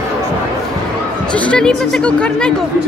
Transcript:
Czy strzelimy tego karnego?